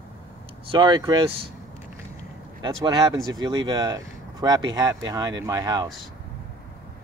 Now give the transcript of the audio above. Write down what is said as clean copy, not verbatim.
Sorry, Chris. That's what happens if you leave a crappy hat behind in my house.